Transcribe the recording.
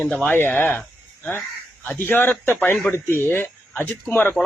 இந்த வாய அதிகாரத்தை பயன்படுத்தி அஜித்குமாரை கொலை.